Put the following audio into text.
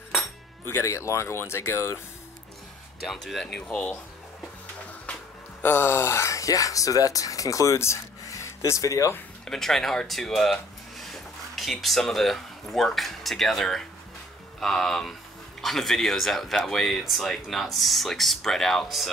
We got to get longer ones that go down through that new hole. Yeah, so that concludes this video. I've been trying hard to keep some of the work together on the videos. That way it's like not like spread out.